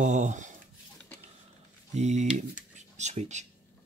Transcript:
The switch.